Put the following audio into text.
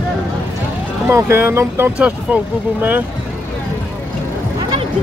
Come on, Cam. Don't touch the folks, boo-boo, man.